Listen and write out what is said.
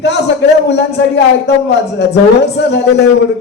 का सगळ्या मुलांसाठी हा एकदम जवळचा झालेला आहे म्हणून.